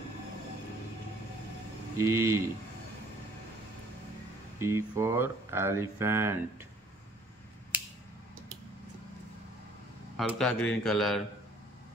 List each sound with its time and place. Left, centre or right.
2.0 s speech: centre
4.6 s speech: centre
10.1 s speech: centre